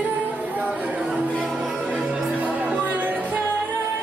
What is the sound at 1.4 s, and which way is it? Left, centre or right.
Music, centre.